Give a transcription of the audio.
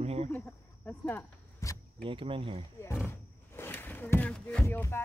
Here. That's not. Yank them in here. Yeah. We're gonna have to do it the old-fashioned.